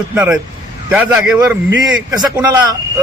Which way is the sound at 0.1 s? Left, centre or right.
Centre.